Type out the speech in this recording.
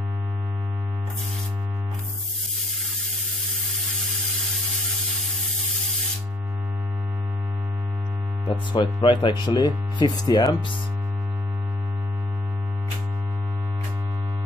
That's quite bright actually, 50 amps.